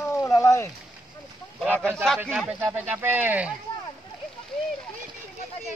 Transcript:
Oh, lalai. Belakang sakit. Capek, capek, capek.